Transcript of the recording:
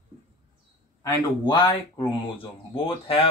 and Y chromosome, both have.